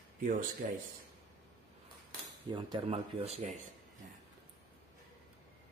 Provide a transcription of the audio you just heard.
Fuse guys. Yung thermal fuse guys. Yan.